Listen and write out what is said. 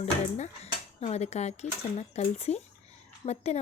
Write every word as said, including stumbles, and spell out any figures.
ನಾವು ಅದಕ್ಕೆ ಹಾಕಿ ಚೆನ್ನಾಗಿ ಕಲಸಿ ಮತ್ತು.